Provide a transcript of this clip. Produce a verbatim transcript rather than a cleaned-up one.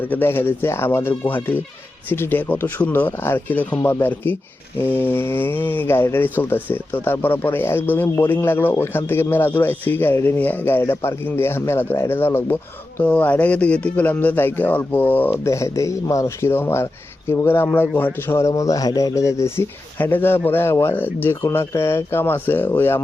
দেখা দিচ্ছে আমাদের গুয়াহাটি সিটিটা কত সুন্দর আর কীরকমভাবে আর কি গাড়ি টাড়ি চলতেছে। তো তারপরে পরে একদমই বোরিং লাগলো, ওইখান থেকে মেলা দূর আইসি গাড়িটা নিয়ে, গাড়িটা পার্কিং দিয়ে মেলা দূর আইডা যাওয়া লাগবো। তো আইডা গেতে গেতে করলাম যে তাইকে অল্প দেখাই দেই মানুষ কীরকম আর কীভাবে করে আমরা গুয়াহাটি শহরের মধ্যে হাইটে হাইটে যাইতেছি। হাইটে যাওয়ার পরে আবার যে কোনো একটা কাম আছে ওই।